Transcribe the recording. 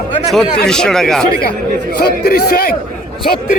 3600 টাকা। 3601, 36।